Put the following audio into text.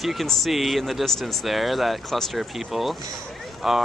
You can see in the distance there, that cluster of people are